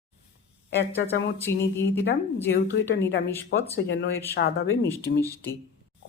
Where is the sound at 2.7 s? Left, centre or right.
Left.